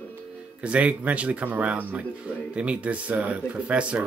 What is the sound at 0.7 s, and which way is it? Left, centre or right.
Speech, centre.